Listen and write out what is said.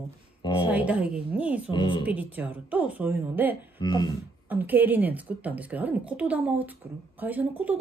最大限にそのスピリチュアルとそういうので、経営理念作ったんですけど、あれも言霊を作る、会社の言